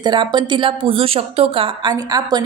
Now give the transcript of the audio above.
तर आपण तिला पूजू शकतो का आणि आपण?